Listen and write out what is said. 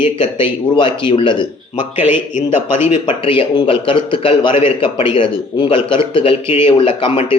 இயக்கத்தை உருவாக்கியுள்ளது. மக்களே, இந்த பதிவு பற்றிய உங்கள் கருத்துக்கள் வரவேற்கப்படுகிறது. உங்கள் கருத்துக்கள் கீழே உள்ள கமெண்டில்.